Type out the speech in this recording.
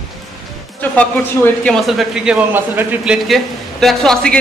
ফাক করছি ওয়েটকে, মাসেল ফ্যাক্টরিকে এবং মাসেল ফ্যাক্টরি প্লেটকে। তো 180।